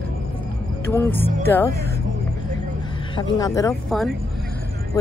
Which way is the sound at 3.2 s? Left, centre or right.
Centre.